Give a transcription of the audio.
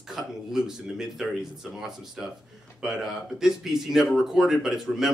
Cutting loose in the mid-30s. It's some awesome stuff. But this piece he never recorded, but it's remembered.